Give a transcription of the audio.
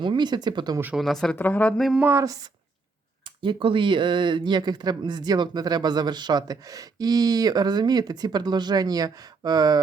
Місяці, тому що у нас ретроградний Марс. І коли ніяких сделок не треба завершати. І розумієте, ці предложення.